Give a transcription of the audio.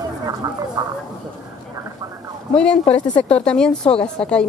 Muy bien, por este sector también sogas. Acá hay